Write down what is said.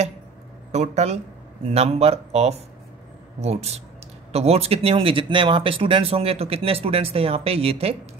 Total number of votes. तो votes कितनी होंगी, जितने वहां पे स्टूडेंट्स होंगे, तो कितने स्टूडेंट्स थे यहाँ पे, ये थे।